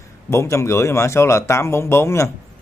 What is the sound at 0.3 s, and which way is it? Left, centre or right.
Speech, left.